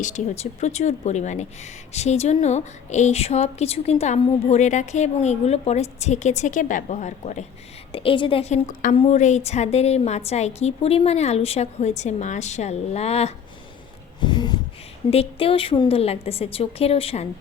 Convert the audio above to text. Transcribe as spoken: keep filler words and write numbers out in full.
বৃষ্টি হচ্ছে প্রচুর পরিমাণে, সেই জন্য এই সব কিছু কিন্তু আম্মু ভরে রাখে এবং এগুলো পরে ছেঁকে ছেঁকে ব্যবহার করে। তো এই যে দেখেন আম্মুর এই ছাদের এই মাচায় কী পরিমাণে আলু শাক হয়েছে, মাশাআল্লাহ, দেখতেও সুন্দর লাগতেছে, চোখেরও শান্তি।